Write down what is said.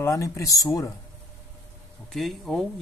Lá na impressora, ok? Ou